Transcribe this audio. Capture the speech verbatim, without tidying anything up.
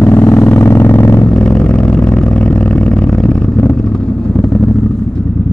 (no speech)